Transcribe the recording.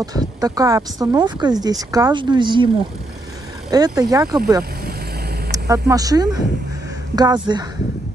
Вот такая обстановка здесь каждую зиму. Это якобы от машин газы.